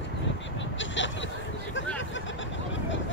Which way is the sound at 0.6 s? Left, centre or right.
Left.